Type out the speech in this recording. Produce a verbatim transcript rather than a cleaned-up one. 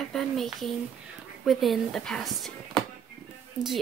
I've been making within the past year.